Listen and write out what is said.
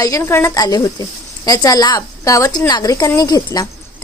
आयोजन करण्यात आले होते. याचा लाभ गावातील नागरिकांनी घेतला.